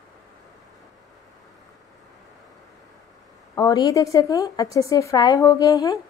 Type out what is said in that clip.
और ये देख सकते हैं अच्छे से फ्राई हो गए हैं।